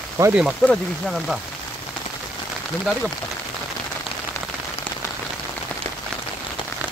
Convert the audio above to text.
과일이 막 떨어지기 시작한다. 너무 다리가 없다.